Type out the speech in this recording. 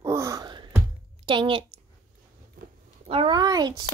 Ugh, dang it. Alright.